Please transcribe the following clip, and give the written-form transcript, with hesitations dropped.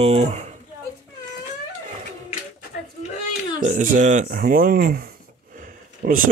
Is that one? Was